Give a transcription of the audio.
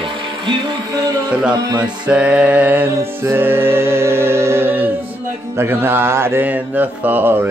You fill up my senses like a night in the forest.